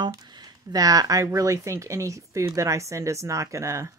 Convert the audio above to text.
That I really think any food that I send is not gonna